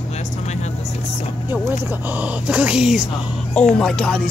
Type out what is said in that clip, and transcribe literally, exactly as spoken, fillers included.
Last time I had this, it sucked. Yo, where's the co- oh, the cookies? Oh my god, these.